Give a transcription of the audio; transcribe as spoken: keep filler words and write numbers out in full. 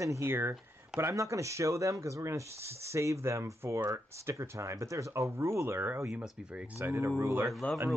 In here, but I'm not gonna show them because we're gonna save them for sticker time. But there's a ruler. Oh, you must be very excited. Ooh, a ruler. I love a